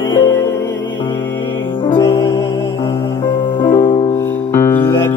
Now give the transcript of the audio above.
Down. Let